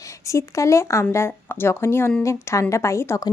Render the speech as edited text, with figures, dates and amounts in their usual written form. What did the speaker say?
শীতকালে আমরা যখনই অনেক ঠান্ডা পাই তখনই।